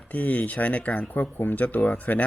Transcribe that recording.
ที่ใช้ในการควบคุมเจ้าตัว kernel.